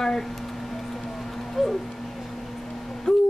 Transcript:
Go.